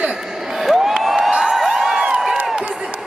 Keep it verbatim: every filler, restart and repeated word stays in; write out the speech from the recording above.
All right, that's good, 'cause